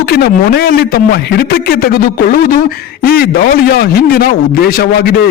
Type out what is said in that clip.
ಮೊನೆಯಲ್ಲಿ ತಮ್ಮ ಹಿಡಿತಕ್ಕೆ ತೆಗೆದುಕೊಳ್ಳುವುದು ಈ ದಾಳಿಯ ಹಿಂದಿನ ಉದ್ದೇಶವಾಗಿದೆ.